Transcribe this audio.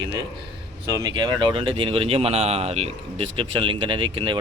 So మీకు ఏమైనా doubt ఉంటే దీని గురించి మన డిస్క్రిప్షన్ లింక్ అనేది కింద.